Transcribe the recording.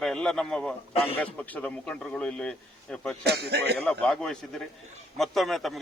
ಎಲ್ಲ ನಮ್ಮ ಕಾಂಗ್ರೆಸ್ ಪಕ್ಷದ ಮುಖಂಡರುಗಳು ಇಲ್ಲಿ ಪಕ್ಷಾತೀತವಾಗಿ ಎಲ್ಲ ಭಾಗವಹಿಸಿದ್ದೀರಿ. ಮತ್ತೊಮ್ಮೆ ತಮಗೆ.